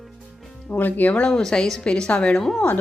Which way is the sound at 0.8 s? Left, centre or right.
Left.